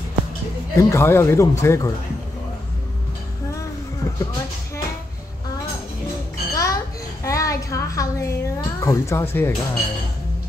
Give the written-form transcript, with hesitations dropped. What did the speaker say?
點解啊？你都唔車佢？我車我而家你係坐後面啦。佢揸車而家係。